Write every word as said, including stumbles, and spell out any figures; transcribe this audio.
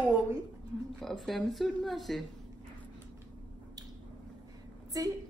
Wi. W ap fè m soud, monchè. Ti.